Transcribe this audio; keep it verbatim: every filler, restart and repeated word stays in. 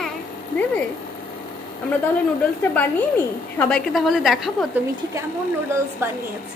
দেবে? আমরা তাহলে নুডলসটা বানিয়ে নিই, সবাইকে তাহলে দেখাবো তো মিঠি কেমন নুডলস বানিয়েছে।